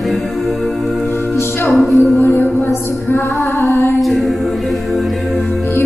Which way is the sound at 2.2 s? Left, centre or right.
Left.